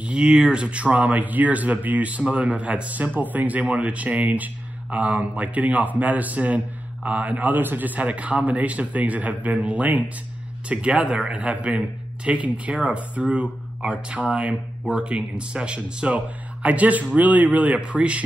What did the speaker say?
Years of trauma, years of abuse. Some of them have had simple things they wanted to change, like getting off medicine, and others have just had a combination of things that have been linked together and have been taken care of through our time working in session. So I just really, really appreciate.